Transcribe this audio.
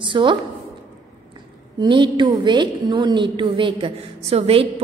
So need to wake, no need to wake. So wait.